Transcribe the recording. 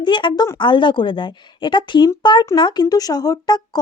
দিয়ে একদম আলাদা করে দেয়। এটা থিম পার্ক না, কিন্তু শহরটা।